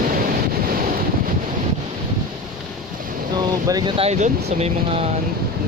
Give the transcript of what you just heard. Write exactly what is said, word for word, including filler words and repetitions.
So balik na tayo dun sa may mga.